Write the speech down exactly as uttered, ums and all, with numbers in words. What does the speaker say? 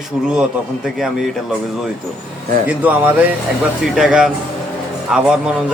শুরু হয় তখন থেকে আমি এটার লগে জড়িত। হ্যাঁ। কিন্তু আমারে একবার চিটাগাং, আবার মনে।